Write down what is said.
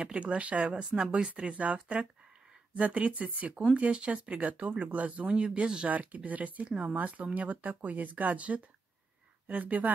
Я приглашаю вас на быстрый завтрак. За 30 секунд я сейчас приготовлю глазунью без жарки, без растительного масла. У меня вот такой есть гаджет. Разбиваем.